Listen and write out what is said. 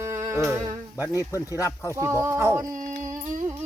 เออ บัดนี้เพิ่นสิรับเขาสิบอกเฮา